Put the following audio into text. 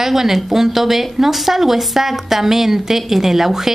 Salgo en el punto B, no salgo exactamente en el agujero.